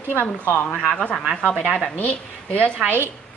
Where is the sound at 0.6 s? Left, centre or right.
Centre; by 2.7 s left.